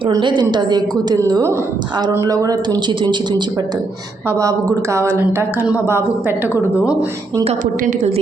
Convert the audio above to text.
రెండే తింటుంది, ఎక్కువ తిందు. ఆ రెండులో కూడా తుంచి తుంచి తుంచి పెడుతుంది. మా బాబుకు కూడా కావాలంట, కానీ మా బాబుకు పెట్టకూడదు, ఇంకా పుట్టింటికలు.